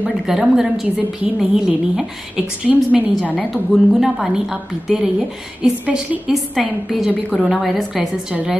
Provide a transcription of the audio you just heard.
But गरम गरम चीज़ें भी नहीं लेनी है, एक्सट्रीम्स में नहीं जाना है। तो गुनगुना पानी आप पीते रहिए, स्पेशली इस टाइम पे जब ये corona virus crisis चल रहा है।